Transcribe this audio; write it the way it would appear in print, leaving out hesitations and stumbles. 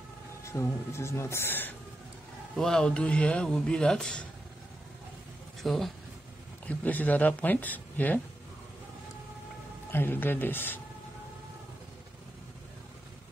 So it is not. So what I will do here will be that, so you place it at that point here and you get this.